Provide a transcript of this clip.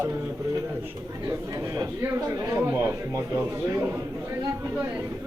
Проверяешь, что Магазин.